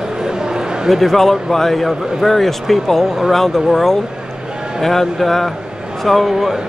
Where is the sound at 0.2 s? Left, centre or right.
Right.